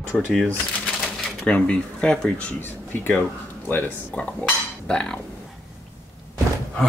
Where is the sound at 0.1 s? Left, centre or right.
Centre.